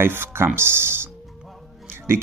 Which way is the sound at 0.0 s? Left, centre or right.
Right.